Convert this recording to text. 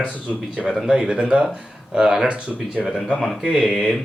చూపించే విధంగా, ఈ విధంగా అలర్ట్స్ చూపించే విధంగా మనకి.